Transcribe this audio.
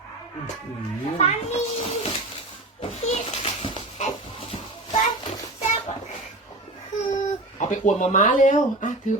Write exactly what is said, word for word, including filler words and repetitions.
อืม ปามี ที่ ก็จะ คือ เอาไปอวดมาม้าเร็ว อ่ะถือ